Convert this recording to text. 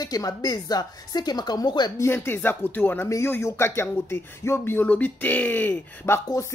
Seke mabe eza, seke makambo moko ya bien te eza kote wana. Mais yo oyokaki yango te, yo olobi te bakosi.